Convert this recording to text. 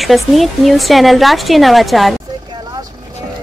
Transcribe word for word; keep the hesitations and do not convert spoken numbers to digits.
विश्वसनीय news channel राष्ट्रीय नवाचार। से कैलाश मिले।